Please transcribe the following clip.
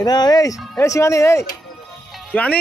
इधर ए शिवानी, ए शिवानी।